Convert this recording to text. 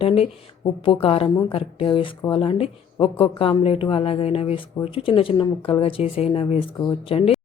అండి. ఉప్పు కారము కరెక్ట్గా వేసుకోవాలండి. ఒక్కొక్క ఆమ్లెట్ అలాగైనా వేసుకోవచ్చు, చిన్న చిన్న ముక్కలుగా చేసి అయినా వేసుకోవచ్చు అండి.